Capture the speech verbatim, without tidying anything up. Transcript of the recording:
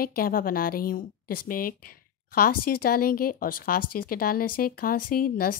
एक कहवा बना रही हूँ जिसमें एक ख़ास चीज़ डालेंगे और उस ख़ास चीज़ के डालने से खांसी, नज़।